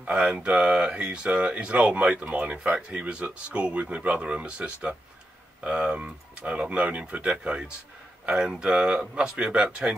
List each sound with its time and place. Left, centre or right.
0.0 s speech: right